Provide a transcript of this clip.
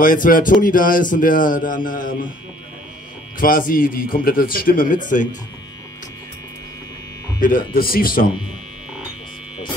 Aber jetzt, weil der Toni da ist und der dann quasi die komplette Stimme mitsingt, hier der The Thief Song.